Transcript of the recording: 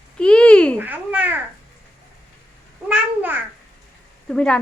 কি? তুমি?